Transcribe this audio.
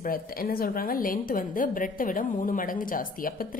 Breadth. என்ன சொல்றாங்க? Length வந்து பிரெத்தை விட 3 மடங்கு ஜாஸ்தி. அப்போ.